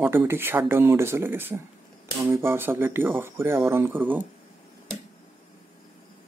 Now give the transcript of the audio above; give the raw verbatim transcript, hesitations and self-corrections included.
Automatic shutdown মোডে চলে গেছে। তো আমি পাওয়ার সাপ্লাইটি অফ করে আবার অন করব।